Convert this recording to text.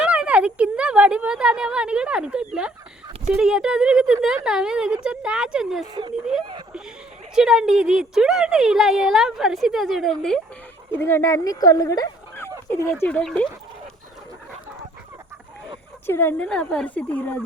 అది కింద పడిపోతానేమో అని కూడా అనుకుంటున్నా. చూడు ఎట్లా తిరుగుతుందో, నా మీద కూర్చొని నాచం చేస్తుంది ఇది. చూడండి, ఇది చూడండి, ఇలా ఎలా పరిస్థితి చూడండి. ఇదిగోండి అన్ని కోళ్ళు కూడా ఇదిగో చూడండి, చూడండి నా పరిస్థితి ఈరోజు.